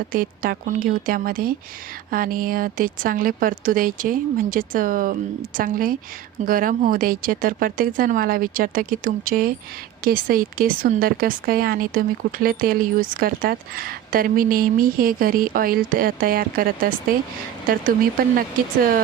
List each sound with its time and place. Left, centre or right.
0.1 s speech: right